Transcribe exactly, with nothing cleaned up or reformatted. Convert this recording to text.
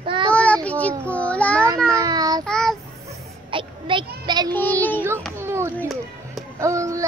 Dolapçık olamaz. Ekmek peynir yok mudur?